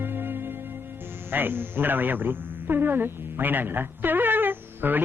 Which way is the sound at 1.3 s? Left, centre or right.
Right.